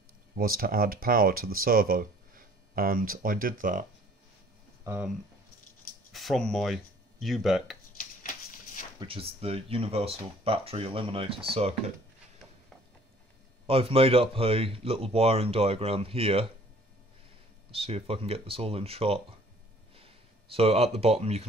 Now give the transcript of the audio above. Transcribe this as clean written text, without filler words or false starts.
Was to add power to the servo, and I did that from my UBEC, which is the Universal Battery Eliminator circuit. I've made up a little wiring diagram here. Let's see if I can get this all in shot. So at the bottom you can